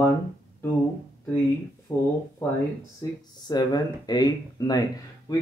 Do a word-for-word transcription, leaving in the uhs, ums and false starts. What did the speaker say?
One, two, three, four, five, six, seven, eight, nine. We